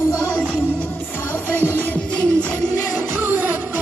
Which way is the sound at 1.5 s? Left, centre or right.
Left.